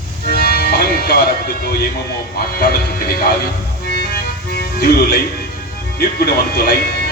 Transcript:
అహంకారముతో ఏమేమో మాట్లాడుతుంటివి కాని ధీరులై నిర్గుణవంతులై.